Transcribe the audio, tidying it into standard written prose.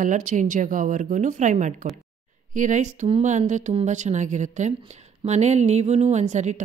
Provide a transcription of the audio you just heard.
Colour change ಆಗೋವರೆಗೂ fry ಮಾಡ್ಕೊಳ್ಳಿ. ಈ ರೈಸ್ ತುಂಬ ಅಂದರೆ ತುಂಬ ಚೆನ್ನಾಗಿರುತ್ತೆ. ಮನೆಯಲ್ಲಿ ನೀವೂ ಒಂದ್ಸರಿ.